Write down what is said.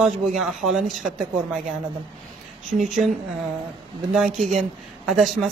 Bo'lgan aholini hech qayerda ko'rmagan edim. Shuning uchun bundan keyin adashmas.